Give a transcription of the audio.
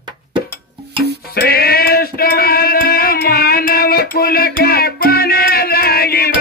ಶ್ರೇಷ್ಠವಾದ ಮಾನವ ಕುಲಕ ಕೊನೆಯದಾಗಿ.